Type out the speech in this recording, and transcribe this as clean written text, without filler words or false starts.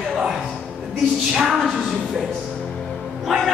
Realize that these challenges you face might not